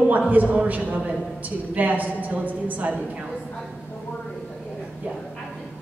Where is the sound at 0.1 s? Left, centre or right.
Right.